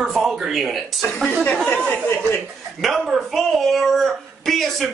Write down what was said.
Vulgar Unit. Number 4, Beavis and